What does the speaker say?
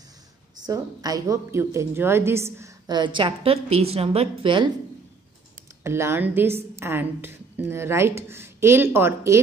So I hope you enjoy this chapter, page number 12. Learn this and write L or L.